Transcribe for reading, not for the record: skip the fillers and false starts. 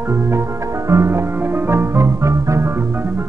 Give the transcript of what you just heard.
(no speech)